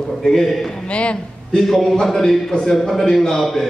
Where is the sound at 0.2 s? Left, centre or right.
Centre.